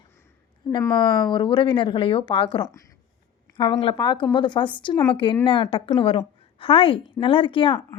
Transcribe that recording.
நம்ம ஒரு உறவினர்களையோ பார்க்குறோம். அவங்கள பார்க்கும்போது ஃபஸ்ட்டு நமக்கு என்ன டக்குன்னு வரும்? ஹாய், நல்லா இருக்கியா?